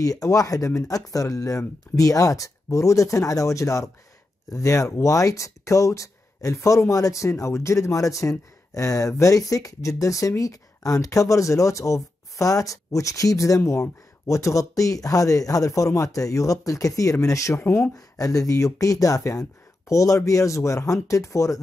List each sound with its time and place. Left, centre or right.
0.0 s speech: left
17.6 s speech: left
17.9 s speech: left